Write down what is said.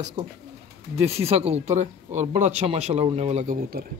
इसको देसी सा कबूतर है और बड़ा अच्छा माशाल्लाह उड़ने वाला कबूतर है।